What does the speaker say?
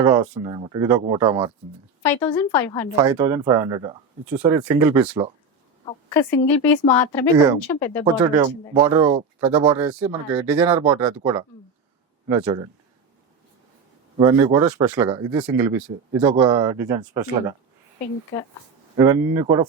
వస్తుంది అనమాట. ఇది ఒక ముఠా మారుతుంది. 5500. 5500. ఇది చూసారు, ఇది సింగిల్ పీస్ లో. ఒక్క సింగిల్ పీస్ మాత్రమే. కొంచెం పెద్ద కొంచెం border వచ్చింది. బార్డర్, పెద్ద బార్డర్ వేసి మనకి డిజైనర్ బార్డర్ అది కూడా. ఇలా చూడండి, ఇవన్నీ కూడా స్పెషల్ గా. ఇది సింగిల్ పీస్. ఇది ఒక డిజైన్ స్పెషల్ గా. పింక్. ఇవన్నీ కూడా.